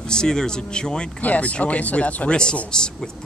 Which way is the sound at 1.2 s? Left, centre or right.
Left.